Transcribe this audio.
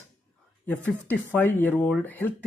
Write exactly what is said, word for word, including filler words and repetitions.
A fifty-five year old healthy.